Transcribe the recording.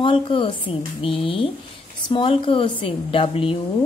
Small cursive V, small cursive W.